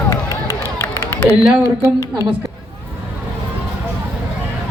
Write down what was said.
എല്ലാവർക്കും നമസ്കാരം.